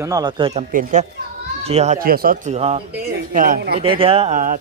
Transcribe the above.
Nó là cơ chấm tiền thế chỉ xóa chữ ha để thế.